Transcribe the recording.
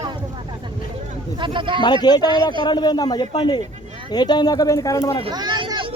మనకి ఏ టైం దాకా కరెంట్ పోయిందమ్మా చెప్పండి? ఏ టైం దాకా పోయింది కరెంట్ మనకు?